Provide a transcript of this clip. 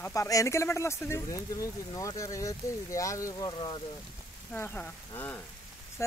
ఎన్ని కిలోమీటర్లు వస్తుంది? ఇప్పుడు ఇంచుమించు 120 అయితే ఇది 50 కూడా రాదు. ఆహా.